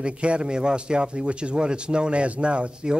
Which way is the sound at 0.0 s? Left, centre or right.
Right.